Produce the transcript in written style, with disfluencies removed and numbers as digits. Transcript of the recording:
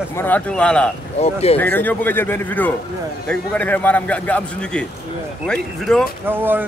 Man waa Touba la. Ok. Léegi dañoo bëgg a jël benn vidéo. Léegi bu ko defee maanaam nga am suñu kii. Oui, vidéo.